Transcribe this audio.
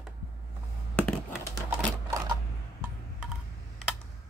(no speech)